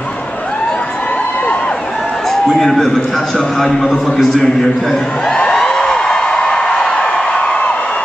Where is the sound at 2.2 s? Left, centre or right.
Centre.